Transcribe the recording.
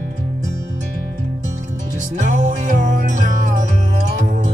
Just know you're not alone.